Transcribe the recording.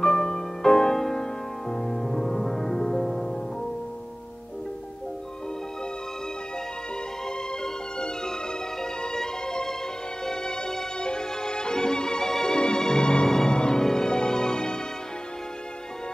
(no speech)